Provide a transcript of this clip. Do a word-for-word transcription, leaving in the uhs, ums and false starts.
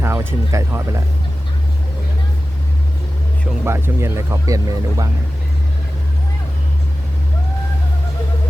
ช้าชิมไก่ทอดไปแล้ว ช่วงบ่ายช่วงเย็นเลยขอเปลี่ยนเมนูบ้าง